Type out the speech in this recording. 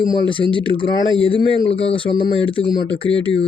மாலில் செஞ்சிட்ருக்குறோம். ஆனால் எதுவுமே எங்களுக்காக சொந்தமாக எடுத்துக்க மாட்டோம். க்ரியேட்டிவ்.